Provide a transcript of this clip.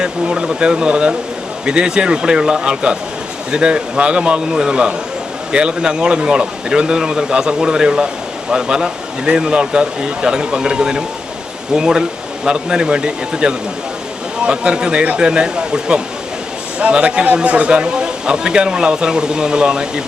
പൂമൂടലിന്റെ പ്രത്യേകത എന്ന് പറഞ്ഞാൽ വിദേശീയരുൾപ്പെടെയുള്ള ആൾക്കാർ ഇതിന്റെ ഭാഗമാകുന്നു എന്നുള്ളതാണ്. കേരളത്തിന്റെ അങ്ങോളം ഇങ്ങോളം, തിരുവനന്തപുരം മുതൽ കാസർഗോഡ് വരെയുള്ള പല ജില്ലയിൽ നിന്നുള്ള ആൾക്കാർ ഈ ചടങ്ങിൽ പങ്കെടുക്കുന്നതിനും പൂമൂടൽ നടത്തുന്നതിനും വേണ്ടി എത്തിച്ചേർന്നിട്ടുണ്ട്. ഭക്തർക്ക് നേരിട്ട് തന്നെ പുഷ്പം നടക്കിൽ കൊണ്ട് കൊടുക്കാനും അർപ്പിക്കാനുമുള്ള അവസരം കൊടുക്കുന്നു എന്നുള്ളതാണ് ഈ.